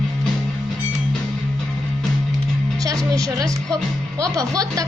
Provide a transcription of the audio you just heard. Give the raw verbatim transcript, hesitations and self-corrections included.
Сейчас мы еще раз. Хоп, опа, вот так.